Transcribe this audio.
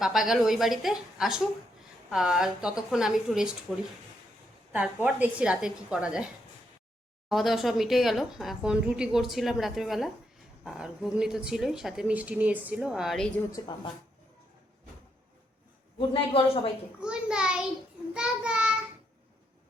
পাপা গেল ওই বাড়িতে, আসুক, আর ততক্ষণ আমি একটু রেস্ট করি, তারপর দেখছি রাতের কি করা যায়। খাওয়া দাওয়া সব মিটে গেল, এখন রুটি করছিলাম রাতের বেলা, আর ঘুগনি তো ছিলই, সাথে মিষ্টি নিয়ে এসেছিলো। আর এই যে হচ্ছে পাপা। গুড নাইট বলো সবাইকে। গুড নাইট দাদা।